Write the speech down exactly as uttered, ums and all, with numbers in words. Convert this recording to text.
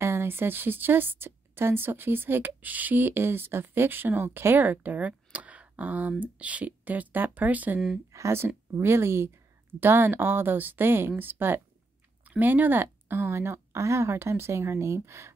And I said, she's just done so, she's like, she is a fictional character. Um, she, there's that person hasn't really done all those things, but I mean, I know that, oh, I know, I have a hard time saying her name.